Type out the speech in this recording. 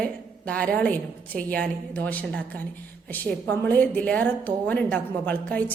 ധാരാളം ചെയ്യാൻ, ദോശ ഉണ്ടാക്കാൻ. പക്ഷേ ഇപ്പം നമ്മൾ ഇതിലേറെ തോനുണ്ടാക്കുമ്പോൾ ബൾക്കായി.